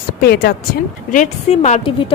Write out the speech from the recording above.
পেয়ে যাচ্ছেন। Red Sea multivitamin.